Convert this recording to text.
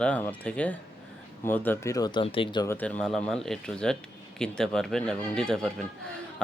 আমার থেকে মুদাব্বির ও তান্ত্রিক জগতের মালামাল A to Z কিনতে পারবেন এবং নিতে পারবেন।